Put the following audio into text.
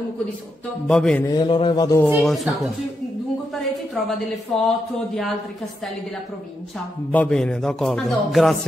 Luco di Sotto. Va bene, allora vado su Sì, esatto, qua. Lungo pareti trova delle foto di altri castelli della provincia. Va bene, d'accordo. A dopo. Grazie.